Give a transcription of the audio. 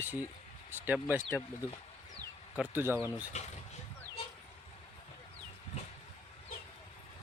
પછી step by step બધું કરતું જવાનું છે.